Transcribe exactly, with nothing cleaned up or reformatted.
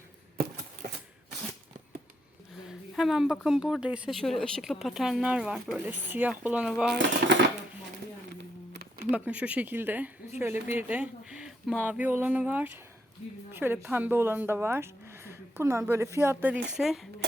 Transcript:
Hemen bakın burada ise şöyle ışıklı patenler var. Böyle siyah olanı var. Bakın şu şekilde. Şöyle bir de mavi olanı var. Şöyle pembe olanı da var. Bunların böyle fiyatları ise